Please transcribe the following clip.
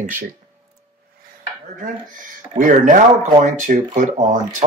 Sheet. Margarine. We are now going to put on top.